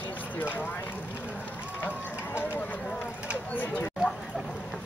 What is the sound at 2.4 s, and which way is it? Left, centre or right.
Run, left.